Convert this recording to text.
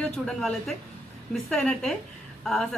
చూడని వాళ్ళైతే మిస్ అయినట్టే.